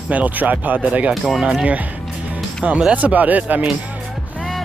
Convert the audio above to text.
Metal tripod that I got going on here. But that's about it. I mean,